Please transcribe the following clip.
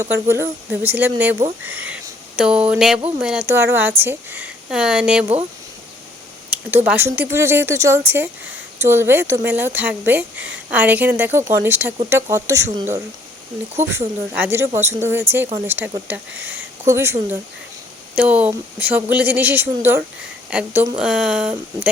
চোকারগুলো ভেবেছিলাম নেব, তো নেব, মেলা তো আরও আছে, নেব। তো বাসন্তী পুজো যেহেতু চলবে, তো মেলাও থাকবে। আর এখানে দেখো গণেশ ঠাকুরটা কত সুন্দর, মানে খুব সুন্দর, আজেরও পছন্দ হয়েছে এই গণেশ ঠাকুরটা, খুবই সুন্দর। তো সবগুলো জিনিসই সুন্দর একদম।